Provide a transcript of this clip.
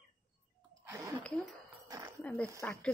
Okay, and they've packed it.